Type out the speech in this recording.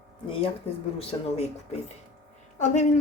Ніяк не зберуся новий купити. Але він.